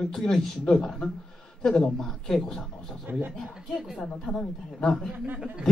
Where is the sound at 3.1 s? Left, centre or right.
Right.